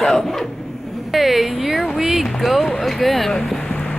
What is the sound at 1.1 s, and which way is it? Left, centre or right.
A woman's voice, centre.